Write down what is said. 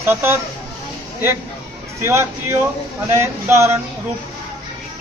સતત એક સેવાકીય અને ઉદાહરણરૂપ.